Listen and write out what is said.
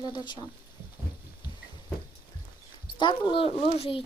Глядача. Так ложить.